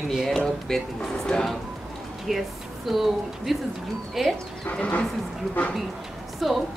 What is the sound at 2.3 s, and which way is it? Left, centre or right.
A woman's voice, centre.